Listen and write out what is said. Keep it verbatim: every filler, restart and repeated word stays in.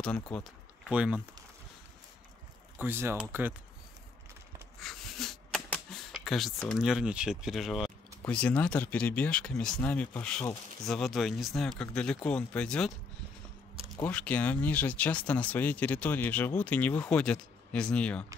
Вот он, кот. Пойман. Кузя, кэт. Кажется, он нервничает, переживает. Кузинатор перебежками с нами пошел за водой. Не знаю, как далеко он пойдет. Кошки, они же часто на своей территории живут и не выходят из нее.